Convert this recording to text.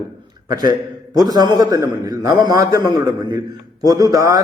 പക്ഷേ പൊതുസമൂഹത്തിന്റെ മുന്നിൽ, നവമാധ്യമങ്ങളുടെ മുന്നിൽ, പൊതുധാര